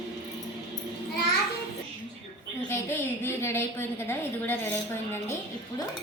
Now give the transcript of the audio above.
ఇంకైతే ఇది రెడీ అయిపోయింది కదా, ఇది కూడా రెడీ అయిపోయిందండి. ఇప్పుడు.